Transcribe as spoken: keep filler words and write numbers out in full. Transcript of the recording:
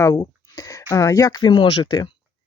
А, як ви можете?